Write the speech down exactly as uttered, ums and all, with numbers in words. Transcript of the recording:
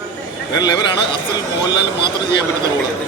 വേറെ ലെവലാണ്. അസൽ മോഹൻലാൽ മാത്രം ചെയ്യാൻ പറ്റുന്ന റോള്.